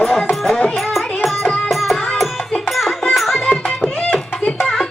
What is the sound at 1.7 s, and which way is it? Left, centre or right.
Music, centre.